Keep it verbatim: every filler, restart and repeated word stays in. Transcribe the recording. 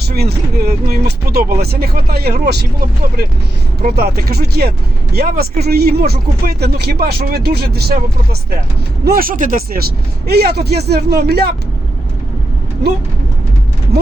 Що він, е, ну, йому сподобалося, не вистачає грошей, було б добре продати. Кажу: "Дід, я вас, кажу, її можу купити, ну хіба що ви дуже дешево продасте". "Ну а що ти дасиш?" І я тут є зерном ляп. Ну,